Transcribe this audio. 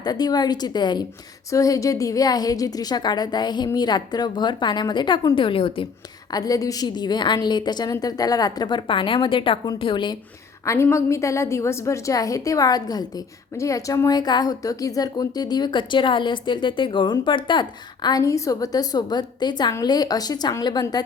आता दिवाळीची तयारी. सो हे जे दिवे आहे, जे त्रिशा काढत आहे, हे मी रात्रभर पाण्यामध्ये टाकून ठेवले होते. आदल्या दिवशी दिवे आणले, त्याच्यानंतर त्याला रात्रभर पाण्यामध्ये टाकून ठेवले आणि मग मी त्याला दिवसभर जे आहे ते वाळत घालते. म्हणजे याच्यामुळे काय होतं की जर कोणते दिवे कच्चे राहिले असतील तर ते गळून पडतात आणि सोबतच सोबत ते चांगले असे चांगले बनतात.